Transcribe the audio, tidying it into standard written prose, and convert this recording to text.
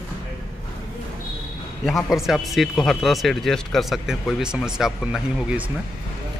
यहाँ पर से आप सीट को हर तरह से एडजस्ट कर सकते हैं, कोई भी समस्या आपको नहीं होगी इसमें।